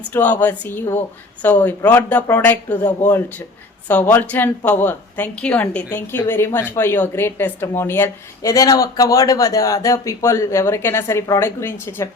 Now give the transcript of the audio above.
To our CEO. So he brought the product to the world. So Walton Power. Thank you అండి. Thank you very much for your great testimonial. ఏదైనా ఒక్క word other people ఎవరికైనా సరే product గురించి చెప్తే.